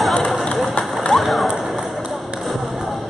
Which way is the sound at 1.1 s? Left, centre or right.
Centre.